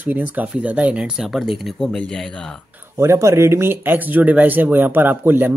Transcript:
Experience काफी ज्यादा enhance यहाँ पर देखने को मिल जाएगा। और यहाँ पर Redmi X जो डिवाइस है वो यहाँ पर आपको।